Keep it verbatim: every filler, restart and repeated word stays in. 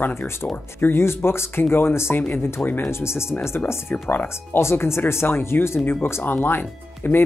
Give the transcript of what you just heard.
Of your store. Your used books can go in the same inventory management system as the rest of your products. Also consider selling used and new books online. It may